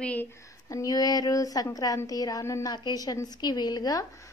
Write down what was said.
New year, Sankranti రానున్న అకేషన్స్కి వీలుగా.